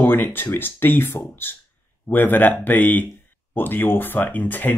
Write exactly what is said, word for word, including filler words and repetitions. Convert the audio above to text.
It to its default, whether that be what the author intended.